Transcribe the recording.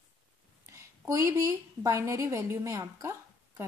कोई भी binary value में आपका।